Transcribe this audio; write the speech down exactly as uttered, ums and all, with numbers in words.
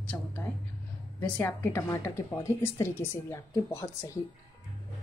अच्छा होता है। वैसे आपके टमाटर के पौधे इस तरीके से भी आपके बहुत सही।